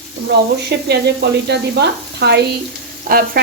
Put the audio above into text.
তোমরা অবশ্যই পেঁয়াজের কলিটা দিবা। থাই।